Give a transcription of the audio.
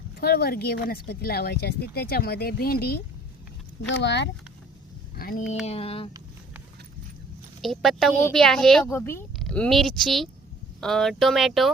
फळवर्गीय वनस्पती लावायची असते. त्याच्यामध्ये भेंडी, गवार आणि हे पत्तागोबी आहे, पत्तागोबी, मिरची, टोमॅटो.